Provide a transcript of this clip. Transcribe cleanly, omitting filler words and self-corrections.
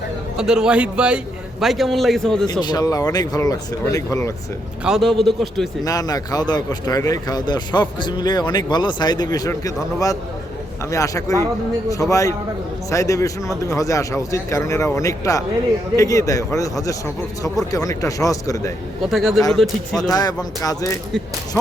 আমাদের ওয়াহিদ ভাই, ভাই কেমন লাগেছে হজের সফর? ইনশাল্লাহ অনেক ভালো লাগছে, অনেক ভালো লাগছে। খাওয়া দাওয়া বোধহয় কষ্ট হয়েছে? না না, খাওয়া দাওয়া কষ্ট হয় নাই, খাওয়া দাওয়া সব কিছু মিলিয়ে অনেক ভালো। সাইদ এভিয়েশনকে ধন্যবাদ। আমি আশা করি সবাই সাইদ এভিয়েশনের মাধ্যমে হজে আসা উচিত, কারণ এরা অনেকটা এগিয়ে দেয়, হজের সফরকে অনেকটা সহজ করে দেয়। কথা কাজে বোধহয় ঠিক ছিল না। কথা এবং কাজে।